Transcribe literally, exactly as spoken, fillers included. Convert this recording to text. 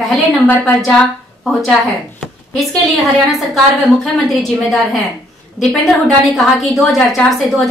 पहले नंबर पर जा पहुंचा है। इसके लिए हरियाणा सरकार व मुख्यमंत्री जिम्मेदार हैं। दीपेंद्र हुड्डा ने कहा कि दो हज़ार चार से दो।